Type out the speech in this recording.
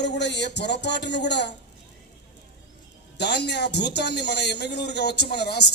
కూడా ఏ పొరపాటును కూడా దాన్ని, ఆ భూతాన్ని మన ఎమ్మిగనూరు కావచ్చు, మన రాష్ట్ర.